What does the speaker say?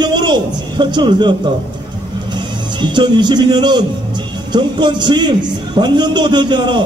으로 표출되었다. 2022년은 정권 취임 반년도 되지 않아.